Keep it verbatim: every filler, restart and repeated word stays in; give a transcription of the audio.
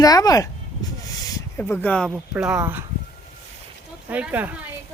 जा बाळ. हे बघा भोपळा आहे का?